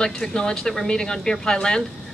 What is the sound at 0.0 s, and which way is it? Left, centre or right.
A woman's voice, centre.